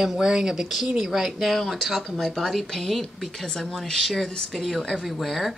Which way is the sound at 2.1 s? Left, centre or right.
Centre.